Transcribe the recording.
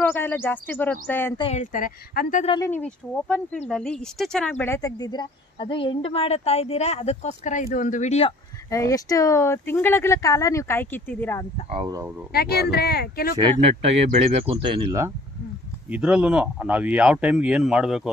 ರೋಗ ಎಲ್ಲ ಜಾಸ್ತಿ ಬರುತ್ತೆ ಅಂತ ಹೇಳ್ತಾರೆ. ಅಂಥದ್ರಲ್ಲಿ ನೀವು ಇಷ್ಟು ಓಪನ್ ಫೀಲ್ಡಲ್ಲಿ ಇಷ್ಟು ಚೆನ್ನಾಗಿ ಬೆಳೆ ತೆಗ್ದಿದ್ದೀರಾ, ಅದು ಎಂಡ್ ಮಾಡುತ್ತಾ ಇದ್ದೀರಾ. ಅದಕ್ಕೋಸ್ಕರ ಇದು ಒಂದು ವಿಡಿಯೋ. ಎಷ್ಟು ತಿಂಗಳ ಕಾಲ ನೀವು ಕಾಯಿ ಕಿತ್ತಿದ್ದೀರಾ ಅಂತ. ಹೌದೌದು. ಯಾಕೆಂದ್ರೆ ಕೆಲವು ಶೇಡ್ ನೆಟ್ಟಾಗೆ ಬೆಳಿಬೇಕು ಅಂತ ಏನಿಲ್ಲ. ಇದರಲ್ಲೂ ನಾವು ಯಾವ ಟೈಮ್ಗೆ ಏನು ಮಾಡಬೇಕು.